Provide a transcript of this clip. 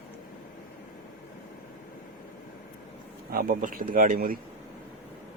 आबा बसलेत गाडीमध्ये.